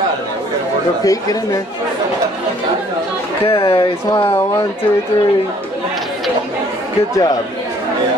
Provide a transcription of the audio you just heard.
Go, Pete, get in there. Okay, smile. 1, 2, 3. Good job.